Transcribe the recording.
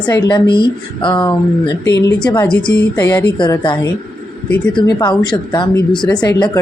साईडला मी टेंडलीच्या भाजीची तयारी करत आहे. इथे तुम्ही पाहू शकता, मी दुसऱ्या साईडला.